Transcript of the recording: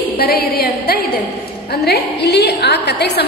ಬರೆಯಿರಿ ಅಂತ ಇದೆ. ಅಂದ್ರೆ ಇಲ್ಲಿ ಆ ಕತೆ.